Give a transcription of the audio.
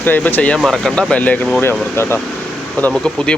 Subscribe ചെയ്യാൻ മറക്കണ്ട, bell icon കൂടി അമർത്താം കേട്ടോ. അപ്പോൾ നമുക്ക് പുതിയ